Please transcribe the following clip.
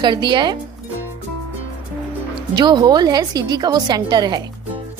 कर दिया है। जो होल है सीडी का वो सेंटर है।